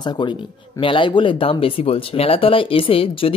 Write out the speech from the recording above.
আশা করিনি। মেলায় বলে দাম বেশি বলছে। মেলাতলায় এসে যদি